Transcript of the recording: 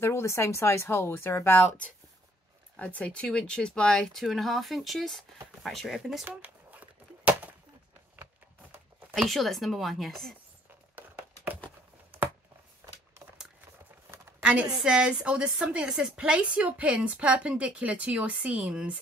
They're all the same size holes. They're about, I'd say, 2 inches by 2.5 inches. Right, should we open this one? Are you sure that's number one? Yes. Yes. And it says, oh, there's something that says, place your pins perpendicular to your seams.